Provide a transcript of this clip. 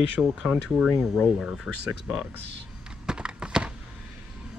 Facial contouring roller for $6.